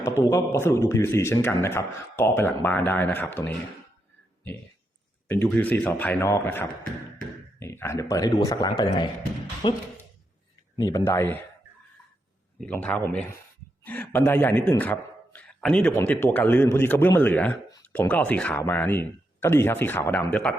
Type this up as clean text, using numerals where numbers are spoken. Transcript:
ประตูก็วัสดุ UPVC เช่นกันนะครับ ก็ออกไปหลังบ้านได้นะครับ ตรงนี้ นี่ เป็น UPVC สำหรับภายนอกนะครับ นี่อ่ะเดี๋ยวเปิดให้ดูสักล้างไปยังไงปึ๊บ นี่บันได นี่รองเท้าผมเอง บันไดใหญ่นิดหนึ่งครับ อันนี้เดี๋ยวผมติดตัวกันลื่นพอดีกระเบื้องมันเหลือ ผมก็เอาสีขาวมานี่ ก็ดีครับสีขาวกับดำเดี๋ยวตัด